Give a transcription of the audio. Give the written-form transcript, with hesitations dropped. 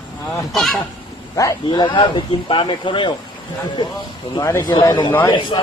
ดีแล้วครับไปกินปลาแมคเคอเรล หนุ่มน้อยได้กินอะไรหนุ่มน้อย